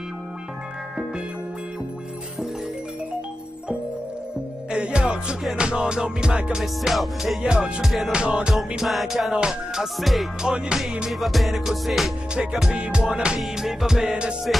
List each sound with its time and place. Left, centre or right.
4.6 s music: right
6.6 s music: centre
7.4 s music: centre
7.8 s music: centre
8.1 s music: right
8.5 s music: centre
9.3 s music: centre
10.4 s music: centre
11.1 s music: centre
12.7 s music: right
13.4 s music: centre